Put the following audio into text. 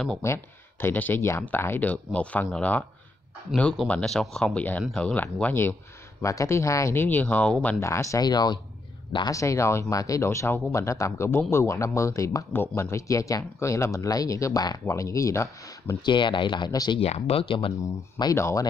1 mét thì nó sẽ giảm tải được một phần nào đó, nước của mình nó sẽ không bị ảnh hưởng lạnh quá nhiều. Và cái thứ hai, nếu như hồ của mình đã xây rồi mà cái độ sâu của mình đã tầm cỡ 40 hoặc 50 thì bắt buộc mình phải che chắn, có nghĩa là mình lấy những cái bạt hoặc là những cái gì đó mình che đậy lại, nó sẽ giảm bớt cho mình mấy độ anh.